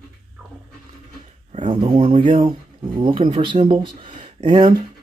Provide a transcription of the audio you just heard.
Round the horn we go, looking for symbols, and